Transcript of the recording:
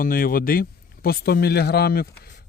Води по 100 мг.